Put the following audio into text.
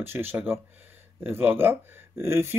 Dzisiejszego vloga.